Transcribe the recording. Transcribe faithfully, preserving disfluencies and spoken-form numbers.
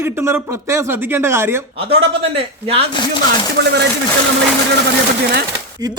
കിട്ടുന്നവർ പ്രത്യേകം ശ്രദ്ധിക്കേണ്ട കാര്യം. അതോടൊപ്പം തന്നെ ഞാൻ കൃഷി ചെയ്യുന്ന അടിപൊളി വെറൈറ്റി വിത്തുകൾ നമ്മൾ ഈ വീഡിയോയുടെ പരിചയപ്പെടുത്തിയത്. ഇത്.